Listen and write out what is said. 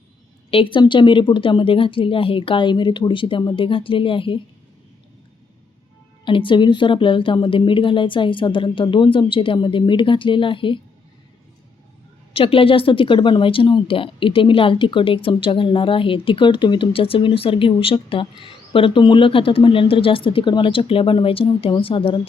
1 चमचा मिरीपूड त्यामध्ये घातलेली आहे. काळी मिरी थोडीशी त्यामध्ये घातलेली आहे आणि चवीनुसार आपल्याला त्यामध्ये मीठ घालायचं आहे. साधारणतः 2 चमचे त्यामध्ये मीठ घातलेलं आहे. चकल्या जास्त तिखट बनवायच्या नव्हत्या. इथे मी लाल तिखट 1 चमचा घालणार आहे. तिखट तुम्ही तुमच्या चवीनुसार घेऊ शकता, परंतु मुलं खातात म्हटल्यानंतर जास्त तिखट मला चकल्या बनवायच्या नव्हत्या, म्हणून साधारणतः.